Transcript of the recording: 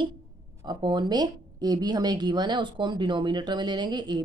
Upon में AB हमें given है, उसको हम डिनोमिनेटर में ले लेंगे।